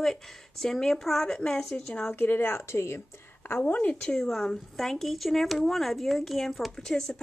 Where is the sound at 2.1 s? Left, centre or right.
Left.